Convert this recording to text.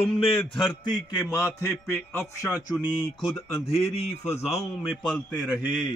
तुमने धरती के माथे पे अफशां चुनी, खुद अंधेरी फजाओं में पलते रहे।